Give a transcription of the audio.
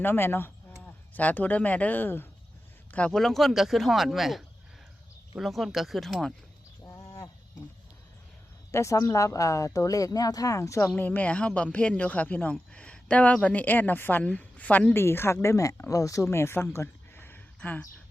เนาะแม่เนาะ สาธุเด้อแม่เด้อ ค่ะผู้ลางคนก็คือฮอดแม่ ผู้ลางคนก็คือฮอด จ้า แต่สำหรับตัวเลขแนวทางช่วงนี้แม่เฮาบำเพ็ญอยู่ค่ะพี่น้อง แต่ว่าวันนี้แอดน่ะฝันดีคักได้แม่เว้าสู่แม่ฟังก่อน ค่ะ